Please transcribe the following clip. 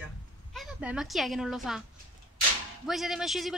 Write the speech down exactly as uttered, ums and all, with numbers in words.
Eh vabbè, ma chi è che non lo fa? Voi siete mai scesi con